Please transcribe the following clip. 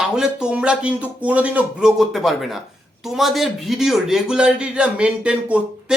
তাহলে তোমরা কিন্তু কোনোদিনও গ্রো করতে পারবে না। তোমাদের ভিডিও রেগুলারিটিটা মেনটেন করতে।